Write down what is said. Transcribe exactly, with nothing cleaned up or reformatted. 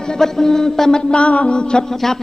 ពិតតែម្ដងឆុតឆាប់។